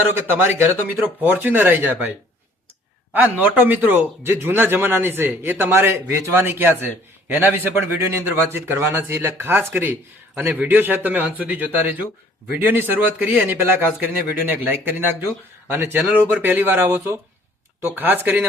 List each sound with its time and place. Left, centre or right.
0.1 s a man's voice: right
8.0 s a man's voice: right